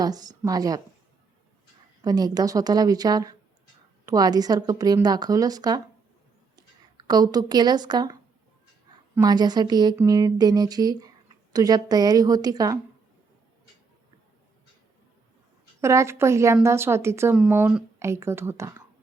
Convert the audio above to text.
माझ्यात. पण एकदा स्वतःला विचार, तू आधीसारखं प्रेम दाखवलंस का? कौतुक केलंस का? माझ्यासाठी एक मिनिट देण्याची तुझ्यात तयारी होती का? राज पहिल्यांदा स्वातीचं मौन ऐकत होता.